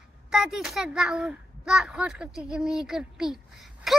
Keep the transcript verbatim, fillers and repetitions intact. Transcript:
Daddy said that will, that quadcopter give me a good beep.